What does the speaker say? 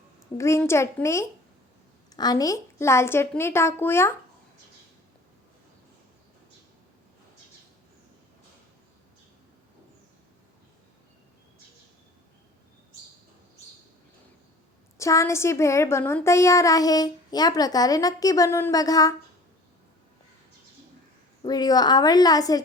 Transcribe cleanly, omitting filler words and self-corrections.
Green चटणी आणि लाल चटणी टाकूया. छान अशी भेळ बनवून तयार आहे. या प्रकारे नक्की बनवून बघा. व्हिडिओ आवडला असेल.